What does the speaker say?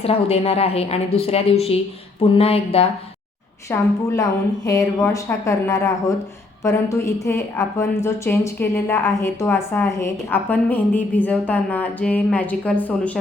राहू देणार आहे आणि दुसऱ्या दिवशी पुन्हा एकदा शॅम्पू लावून हेअर वॉश हा करणार आहोत. परंतु इथे आपण जो चेंज केलेला आहे तो असा आहे, आपण मेहंदी भिजवताना जे मॅजिकल सोल्युशन.